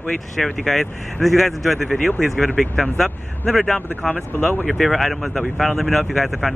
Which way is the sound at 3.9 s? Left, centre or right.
Left.